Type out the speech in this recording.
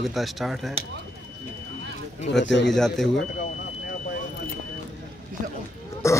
प्रतियोगिता स्टार्ट है, प्रतियोगी जाते हुए।